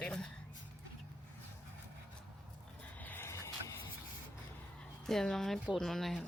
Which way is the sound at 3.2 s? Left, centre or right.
Left.